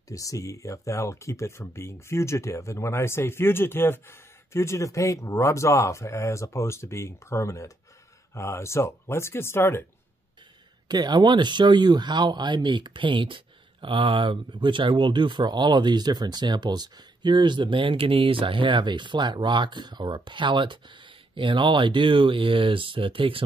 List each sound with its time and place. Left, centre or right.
0.1 s speech: left
10.9 s speech: right